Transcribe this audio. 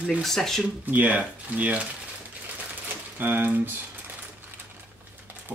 Session. Yeah. And